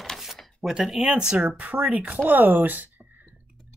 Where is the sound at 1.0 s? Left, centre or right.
Right.